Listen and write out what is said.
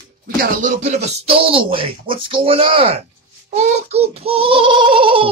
We got a little bit of a stowaway. What's going on? Uncle Paul!